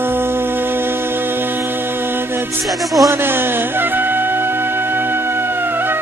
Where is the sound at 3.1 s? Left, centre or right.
Right.